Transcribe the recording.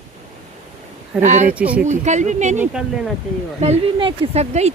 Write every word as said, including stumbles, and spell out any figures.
हरभऱ्याची शेती. कल भी मैंने निकाल लेना चाहिए. कल भी मैं खिसक गई.